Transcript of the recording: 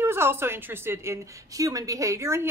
He was also interested in human behavior, and he